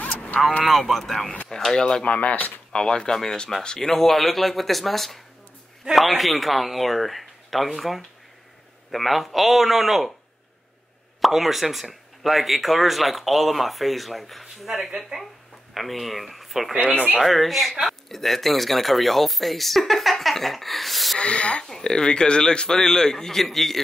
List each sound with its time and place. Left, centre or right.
0.7 s a man's voice: centre
1.9 s speech: left
2.3 s speech: left
2.7 s speech: centre
3.9 s speech: centre
11.1 s speech: centre
21.2 s a man's voice: left; by 23.8 s centre